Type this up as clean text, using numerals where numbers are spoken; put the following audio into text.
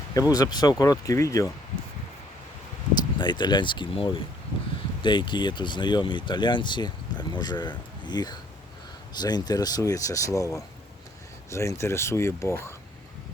Я був записав коротке відео на італійській мові. Деякі є тут знайомі італійці, та може, їх заінтересує це слово, заінтересує Бог.